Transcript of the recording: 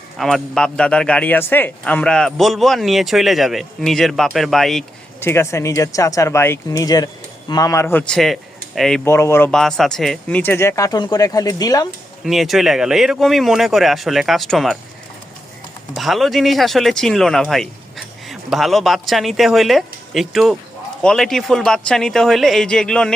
আমার বাপ দাদার গাড়ি আছে, আমরা বলবো আর নিয়ে চলে যাবে। নিজের বাপের বাইক, ঠিক আছে, নিজের চাচার বাইক, নিজের মামার হচ্ছে এই বড় বড় বাস আছে, নিচে যে কার্টুন করে খালি দিলাম, নিয়ে চলে গেল। এরকমই মনে করে আসলে কাস্টমার। ভালো জিনিস আসলে চিনলো না ভাই। ভালো বাচ্চা নিতে হইলে, একটু কোয়ালিটিফুল বাচ্চা নিতে হইলে এই যে এগুলো।